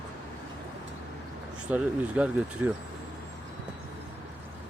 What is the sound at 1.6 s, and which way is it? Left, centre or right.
Speech, centre.